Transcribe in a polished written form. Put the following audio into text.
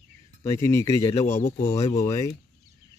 તો અહીંથી નીકળી જાય, એટલે ઓબો કોવાય બોવાય.